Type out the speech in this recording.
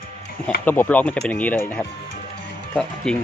นะฮะระบบล็อกมันจะเป็นอย่างนี้เลยนะครับ ก็ยิง